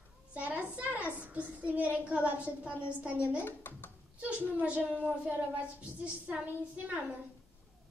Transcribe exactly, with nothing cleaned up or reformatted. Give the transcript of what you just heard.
Zaraz, zaraz, z pustymi rękoma przed panem staniemy. Cóż my możemy mu ofiarować? Przecież sami nic nie mamy.